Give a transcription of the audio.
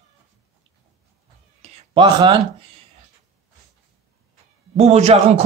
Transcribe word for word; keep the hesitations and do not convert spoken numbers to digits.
Baxın, bu bucağın.